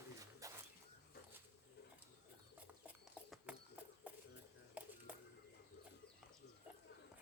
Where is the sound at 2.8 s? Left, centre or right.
Centre.